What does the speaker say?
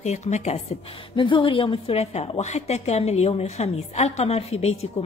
مكاسب. من ظهر يوم الثلاثاء وحتى كامل يوم الخميس القمر في بيتكم.